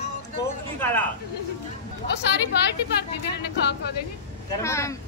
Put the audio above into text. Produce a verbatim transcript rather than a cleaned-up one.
कोक भी काला। اوہ ساری بالٹی بھرتی ویرے نے کھا کھا دے۔ ہاں۔